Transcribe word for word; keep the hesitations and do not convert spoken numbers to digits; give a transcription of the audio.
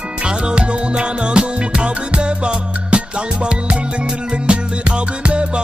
I don't know, no, no, no, I will never. Dang bang, diddling, diddling, diddling, I will never.